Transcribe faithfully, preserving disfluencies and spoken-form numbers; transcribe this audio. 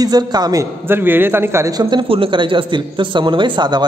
जर कामे जर वेळेत आणि कार्यक्षमतेने पूर्ण करायची असतील तर समन्वय साधावा.